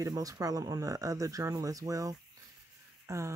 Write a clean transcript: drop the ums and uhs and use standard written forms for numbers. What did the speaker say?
The most problem on the other journal as well.